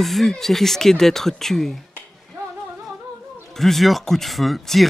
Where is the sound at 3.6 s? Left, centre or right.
Centre.